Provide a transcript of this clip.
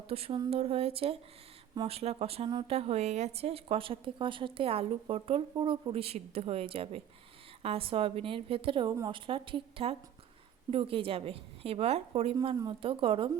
কত সুন্দর হয়েছে, মশলা কষানোটা হয়ে গেছে। কষাতে কষাতে আলু পটল পুরোপুরি সিদ্ধ হয়ে যাবে আর সয়াবিনের ভেতরেও মশলা ঠিকঠাক ঢুকে যাবে। এবার পরিমাণ মতো গরম।